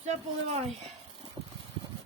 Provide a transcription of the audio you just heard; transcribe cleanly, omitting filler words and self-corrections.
Все поливай.